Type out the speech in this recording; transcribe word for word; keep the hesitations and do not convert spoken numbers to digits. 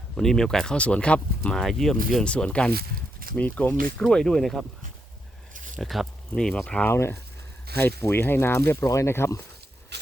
วันนี้มีโอกาสเข้าสวนครับ มาเยี่ยมเยือนสวนกัน มีกลมมีกล้วยด้วยนะครับ นะครับ นี่มะพร้าวเนี่ย ให้ปุ๋ยให้น้ำเรียบร้อยนะครับ